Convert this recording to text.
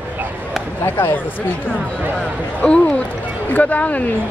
That guy has the speed gun. Ooh, go down and